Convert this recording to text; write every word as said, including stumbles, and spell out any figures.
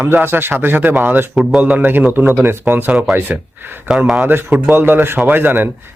হামজা আসার সাথে সাথে বাংলাদেশ ফুটবল দল নাকি নতুন নতুন স্পন্সরও পাইছে, কারণ বাংলাদেশ ফুটবল দলের সবাই জানেন।